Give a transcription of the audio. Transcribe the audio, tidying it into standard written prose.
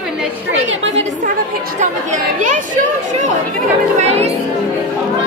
In their Can I get my minister to have a picture done with you? Yeah, sure. You're going to go with Louise?